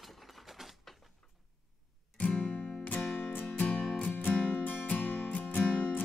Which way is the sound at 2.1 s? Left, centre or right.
Left.